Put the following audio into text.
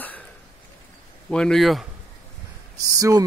When you zoom.